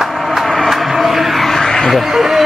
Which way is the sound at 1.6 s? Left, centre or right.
Centre.